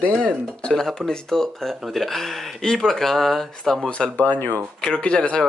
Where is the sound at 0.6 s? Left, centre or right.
Centre.